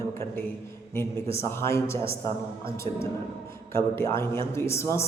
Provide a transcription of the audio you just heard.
నేను మీకు సహాయం చేస్తాను అని చెప్తున్నాడు. కాబట్టి ఆయన యందు విశ్వాసం.